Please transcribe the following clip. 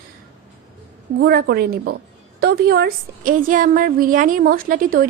গুঁড়া করে নিব। তো ভিউয়ার্স, এই যে আমার বিরিয়ানির মশলাটি তৈরি।